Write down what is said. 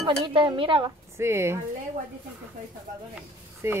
Bonita, mira, va. Sí. A legua dicen que soy salvadoreña. Sí.